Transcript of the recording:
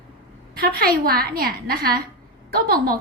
พระไพวะเนี่ยนะคะ ก็บ่งบอก